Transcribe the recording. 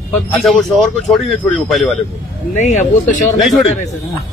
अच्छा, वो शौहर को छोड़ी नहीं छोड़ी वो पहले वाले को? नहीं, अब वो तो शौहर नहीं छोड़ी।